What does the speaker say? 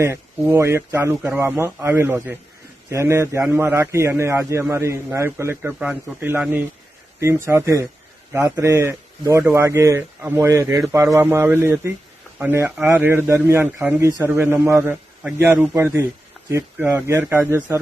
કૂવો એક ચાલુ કરવામાં આવેલો છે, જેને ધ્યાનમાં રાખી અને આજે અમારી નાયબ કલેક્ટર પ્રાંત ચોટીલાની ટીમ સાથે રાત્રે 1:30 વાગે અમોએ રેડ પાડવામાં આવેલી હતી અને આ રેડ દરમિયાન ખાનગી સર્વે નંબર 11 ઉપરથી જે ગેરકાયદેસર.